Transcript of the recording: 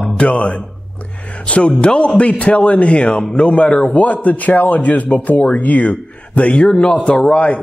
Done. So don't be telling him, no matter what the challenge is before you, that you're not the right